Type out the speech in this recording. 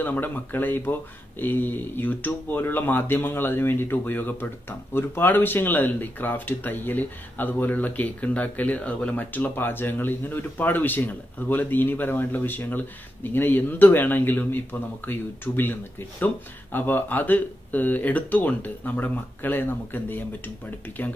നമ്മുടെ മക്കളെ ഇപ്പോൾ ഈ യൂട്യൂബ് പോലുള്ള മാധ്യമങ്ങൾ അതിനു വേണ്ടിയിട്ട് ഉപയോഗപ്പെടുത്താം. ഒരുപാട് വിഷയങ്ങൾ അതിലുണ്ട്. ഈ ക്രാഫ്റ്റ്, തയ്യൽ, അതുപോലെയുള്ള കേക്ക് ഉണ്ടാക്കൽ, അതുപോലെ മറ്റുള്ള പാചകങ്ങൾ, ഇങ്ങനെ ഒരുപാട് വിഷയങ്ങൾ, അതുപോലെ ദീനീപരമായിട്ടുള്ള വിഷയങ്ങൾ, ഇങ്ങനെ എന്ത് വേണമെങ്കിലും ഇപ്പോൾ നമുക്ക് യൂട്യൂബിൽ നിന്ന് കിട്ടും. അപ്പോൾ അത് എടുത്തുകൊണ്ട് നമ്മുടെ മക്കളെ നമുക്ക് എന്ത് ചെയ്യാൻ പറ്റും, പഠിപ്പിക്കാൻ.